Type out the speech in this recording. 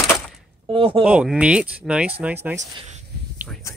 Oh, neat. Nice, nice, nice.